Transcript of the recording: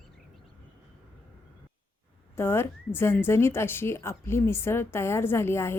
तर झणझणीत अशी आपली मिसळ तयार झाली आहे.